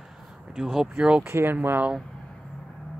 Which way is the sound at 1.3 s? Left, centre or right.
Right.